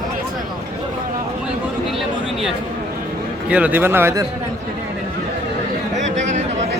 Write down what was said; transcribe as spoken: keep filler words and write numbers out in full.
কি হলো, দিবেন না ভাইদের?